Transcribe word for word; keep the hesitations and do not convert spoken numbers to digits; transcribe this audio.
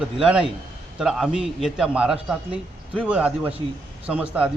दिला नाही तर आम्ही येत्या महाराष्ट्रातली तीव्र आदिवासी समस्त आदिवासी.